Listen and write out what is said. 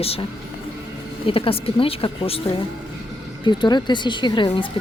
І така спідничка коштує 1500 гривень.